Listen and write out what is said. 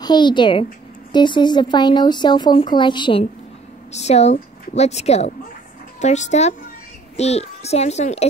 Hey there, this is the final cell phone collection. So, let's go. First up, the Samsung.